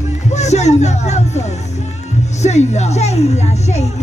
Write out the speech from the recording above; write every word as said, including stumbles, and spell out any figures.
Sheila. Aplausos. Sheila. Sheila, Sheila.